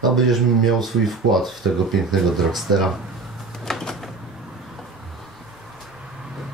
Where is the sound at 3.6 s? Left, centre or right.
Centre.